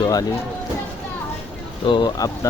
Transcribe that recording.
আলী। তো আপনার।